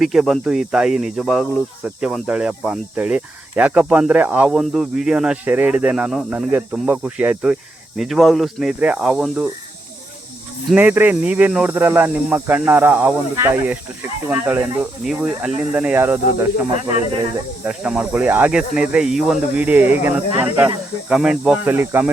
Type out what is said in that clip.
ನಂಬಿಕೆ ಬಂತು, ಈ ತಾಯಿ ನಿಜವಾಗ್ಲೂ ಸತ್ಯವಂತಳೆ ಅಪ್ಪ ಅಂತೇಳಿ. ಯಾಕಪ್ಪ ಅಂದರೆ ಆ ಒಂದು ವಿಡಿಯೋನ ಸೆರೆ ಹಿಡಿದೆ ನಾನು, ನನಗೆ ತುಂಬ ಖುಷಿ ಆಯಿತು ನಿಜವಾಗ್ಲೂ ಸ್ನೇಹಿತರೆ. ಆ ಒಂದು ಸ್ನೇಹಿತರೆ, ನೀವೇ ನೋಡಿದ್ರಲ್ಲ ನಿಮ್ಮ ಕಣ್ಣಾರ ಆ ಒಂದು ತಾಯಿ ಎಷ್ಟು ಶಕ್ತಿವಂತಳೆ ಎಂದು. ನೀವು ಅಲ್ಲಿಂದನೇ ಯಾರಾದರೂ ದರ್ಶನ ಮಾಡ್ಕೊಳ್ಳಿದ್ರೆ ದರ್ಶನ ಮಾಡ್ಕೊಳ್ಳಿ. ಹಾಗೆ ಸ್ನೇಹಿತರೆ, ಈ ಒಂದು ವಿಡಿಯೋ ಹೇಗೆ ಅನಿಸ್ತು ಅಂತ ಕಮೆಂಟ್ ಬಾಕ್ಸಲ್ಲಿ ಕಮೆಂಟ್.